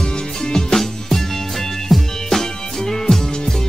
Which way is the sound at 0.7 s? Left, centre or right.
Centre.